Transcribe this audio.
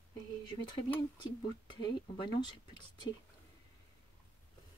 Et je mettrais bien une petite bouteille. Oh bah non, c'est le petit thé.